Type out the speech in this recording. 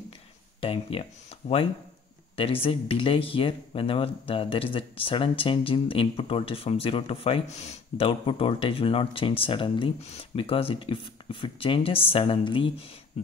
Time here. Why there is a delay here? Whenever there is a sudden change in input voltage from 0 to 5, the output voltage will not change suddenly, because if it changes suddenly,